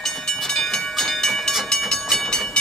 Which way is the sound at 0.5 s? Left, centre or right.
Centre.